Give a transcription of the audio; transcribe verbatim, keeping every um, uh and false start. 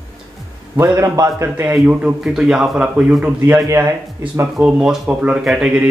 वही अगर हम बात करते हैं यूट्यूब की, तो यहाँ पर आपको यूट्यूब दिया गया है। इसमें आपको most popular category.